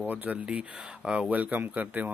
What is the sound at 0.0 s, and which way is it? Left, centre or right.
Speech, right.